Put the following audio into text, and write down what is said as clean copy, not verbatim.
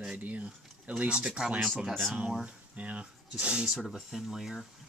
Idea. At least to clamp them down. Some more. Yeah. Just any sort of a thin layer.